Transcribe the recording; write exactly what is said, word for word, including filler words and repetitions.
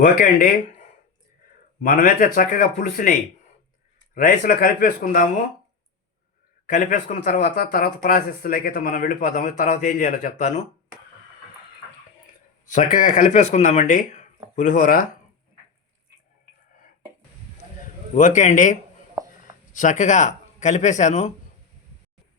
Okay అండి, మనమైతే చక్కగా పులుసుని రైస్లో కలిపేసుకుందాము. కలిపేసుకున్న తర్వాత తర్వాత ప్రాసెస్లోకైతే మనం వెళ్ళిపోదాము. తర్వాత ఏం చేయాలో చెప్తాను. చక్కగా కలిపేసుకుందామండి పులిహోర. ఓకే అండి, చక్కగా కలిపేశాను.